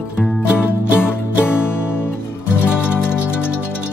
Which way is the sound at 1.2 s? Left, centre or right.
Left.